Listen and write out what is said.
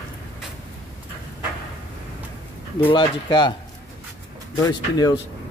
Do lado de cá, dois pneus.